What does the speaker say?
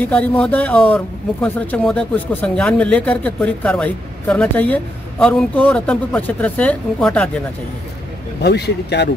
अधिकारी महोदय और मुख्य संरक्षक महोदय को इसको संज्ञान में लेकर के त्वरित कार्रवाई करना चाहिए और उनको रतनपुर प्रक्षेत्र से उनको हटा देना चाहिए। भविष्य की क्या?